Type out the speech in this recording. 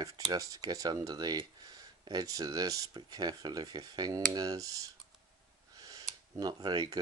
Just to get under the edge of this, be careful of your fingers. Not very good.